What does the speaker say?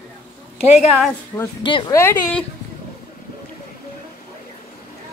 Okay, guys, let's get ready.